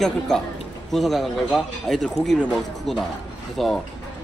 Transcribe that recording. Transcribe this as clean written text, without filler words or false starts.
키가 클까? 분석한 결과 아이들 고기를 먹어서 크구나. 그래서.